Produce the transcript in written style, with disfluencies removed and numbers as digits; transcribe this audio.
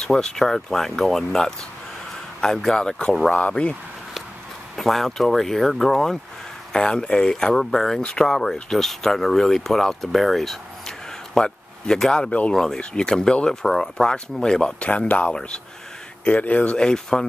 Swiss chard plant going nuts. I've got a kohlrabi plant over here growing, and a everbearing strawberries just starting to really put out the berries. But you got to build one of these. You can build it for approximately about $10. It is a